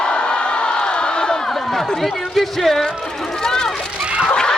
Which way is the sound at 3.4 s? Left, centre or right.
Left.